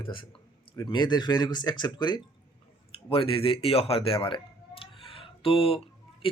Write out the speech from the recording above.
মেয়েদের friend request accept করি, পরে দেখি যে এই অফার দেয় আমারে। তো।